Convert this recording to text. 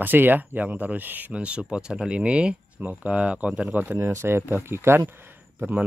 Kasih ya yang terus mensupport channel ini. Semoga konten-konten yang saya bagikan bermanfaat.